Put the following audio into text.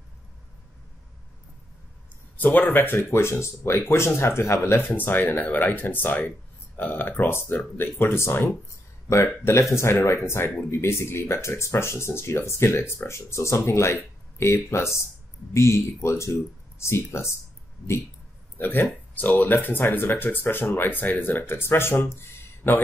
So what are vector equations? Well, equations have to have a left-hand side and have a right-hand side across the equal to sign. But the left-hand side and right-hand side would be basically vector expressions instead of a scalar expression. So something like A plus B equal to C plus D. Okay, so left-hand side is a vector expression, right side is a vector expression. Now,